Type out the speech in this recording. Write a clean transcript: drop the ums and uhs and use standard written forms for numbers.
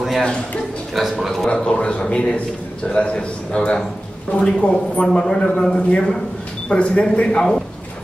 Gracias por la colaboración. Torres Ramírez, muchas gracias, Laura. Público Juan Manuel Hernández Niebla, presidente aún.